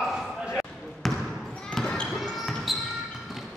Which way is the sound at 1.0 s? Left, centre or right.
Centre.